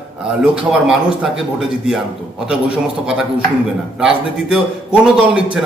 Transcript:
লোকসভার মানুষ তাকে ভোটে জিতিয়ে আনতো। অতএব ওই সমস্ত কথা কেউ শুনবে না। রাজনীতিতেও কোনো দল নিচ্ছে না।